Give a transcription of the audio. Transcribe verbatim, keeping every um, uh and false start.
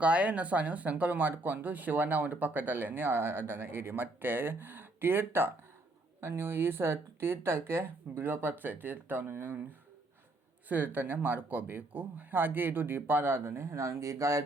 ಕಾಯನ್ನು ಸಹ ನೀವು ಸಂಕಲ್ಪ ಮಾಡಿಕೊಂಡು ಶಿವನ ಒಂದು ಪಕ್ಕದಲ್ಲೇ ಅದನ್ನು ಇಡಿ. ಮತ್ತು ತೀರ್ಥ, ನೀವು ಈ ಸ ತೀರ್ಥಕ್ಕೆ ಬಿಲ್ವಪತ್ರೆ ತೀರ್ಥವನ್ನು ನೀವು ಸ್ವೀಕರಣೆ ಮಾಡ್ಕೋಬೇಕು. ಹಾಗೆ ಇದು ದೀಪಾರಾಧನೆ. ನನಗೆ ಈಗ.